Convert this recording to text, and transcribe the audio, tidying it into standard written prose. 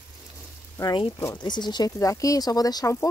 Aí, pronto. Esses enxertos aqui, só vou deixar um pouquinho.